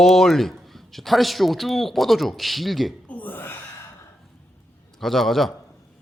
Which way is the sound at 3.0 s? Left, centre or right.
Left.